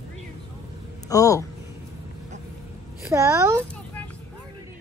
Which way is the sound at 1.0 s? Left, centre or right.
Centre.